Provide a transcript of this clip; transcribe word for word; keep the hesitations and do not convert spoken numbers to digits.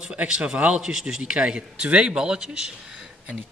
Voor extra verhaaltjes, dus die krijgen twee balletjes. En die